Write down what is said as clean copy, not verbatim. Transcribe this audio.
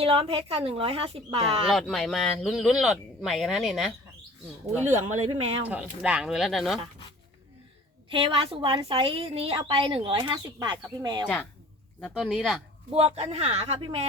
ล้อมเพชรค่ะ150 บาท จ้ะหลอดใหม่มาลุ้นลุ้นหลอดใหม่กันนะนี่นะ อุ้ยเหลืองมาเลยพี่แมว ด่างเลยแล้วนะเนาะ เทวาสุวรรณไซส์นี้เอาไป150 บาทค่ะพี่แมว จ้ะแล้วต้นนี้ล่ะ บัวกันหาค่ะพี่แม